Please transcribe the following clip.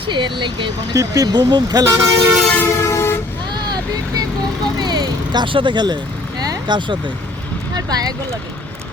এর লেগে মনে পিপ পিপ বুম বুম খেলে কার সাথে? হ্যাঁ, পিপ পিপ বুম বুমে। কার সাথে খেলে? হ্যাঁ, কার সাথে? আর বায়াগো লাগে।